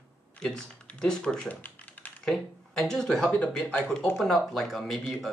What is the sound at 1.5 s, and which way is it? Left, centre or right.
Typing, left.